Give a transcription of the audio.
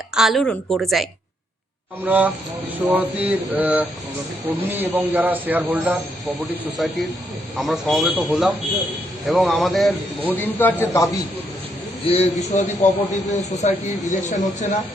আলোড়ন পড়ে যায়। আমরা বিশ্বভারতীর কর্মী এবং যারা share holder cooperative সোসাইটির আমরা সমবেত হলাম এবং আমাদের বহুদিনকার যে দাবি যে বিশ্বভারতী কোঅপারেটিভ সোসাইটির ইলেকশন হচ্ছে না।